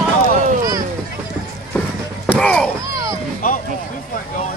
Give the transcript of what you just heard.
Oh, Soufflant going.